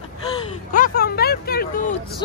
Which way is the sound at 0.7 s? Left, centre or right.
Left.